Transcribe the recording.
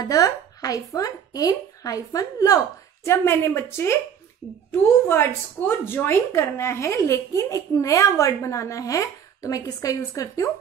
Mother hyphen in hyphen law. जब मैंने बच्चे टू वर्ड्स को ज्वाइन करना है लेकिन एक नया वर्ड बनाना है तो मैं किसका यूज करती हूँ?